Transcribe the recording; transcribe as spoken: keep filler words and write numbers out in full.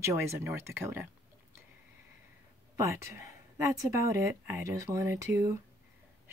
Joys of North Dakota. But that's about it. I just wanted to